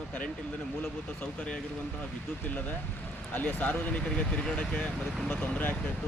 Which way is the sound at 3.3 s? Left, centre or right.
Left.